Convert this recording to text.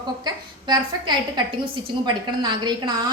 ഒക്കെ പെർഫെക്റ്റ് ആയിട്ട് കട്ടിങ്ങും സ്റ്റിച്ചിങ്ങും പഠിക്കണം എന്ന് ആഗ്രഹിക്കണം.